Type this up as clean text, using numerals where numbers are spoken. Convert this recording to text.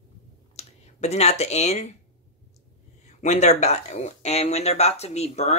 But then at the end, when they're about to be burnt.